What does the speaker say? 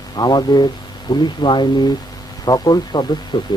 আমাদের পুলিশ বাহিনীর সকল সদস্যকে।